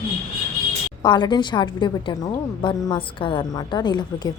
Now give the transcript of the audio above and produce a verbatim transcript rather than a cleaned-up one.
Already నేను short video పెట్టాను, bun మస్కా అనమాట, నీలోఫర్ కేఫ్.